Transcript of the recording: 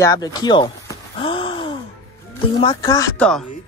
Abre aqui, ó. Tem uma carta, ó.